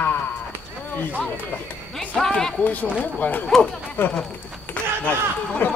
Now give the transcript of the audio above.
イージーだった。さっきの後遺症ねえのかよ。ない。